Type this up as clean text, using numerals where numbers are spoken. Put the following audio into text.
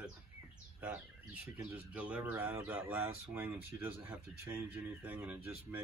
That she can just deliver out of that last swing and she doesn't have to change anything, and it just makes